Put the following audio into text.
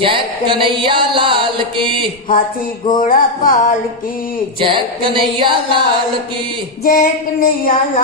जय कन्हैया लाल की। हाथी घोड़ा पाल की। जय कन्हैया लाल की। जय कन्हैया।